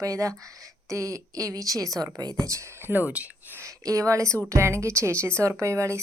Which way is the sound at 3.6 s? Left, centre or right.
Right.